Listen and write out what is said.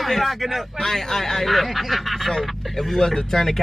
Look. So if we was to turn the